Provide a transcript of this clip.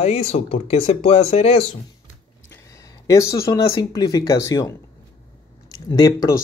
ISO. ¿Por qué se puede hacer eso? Esto es una simplificación de